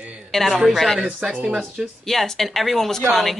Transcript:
And I don't regret it. His sexting messages? Yes, and everyone was clowning.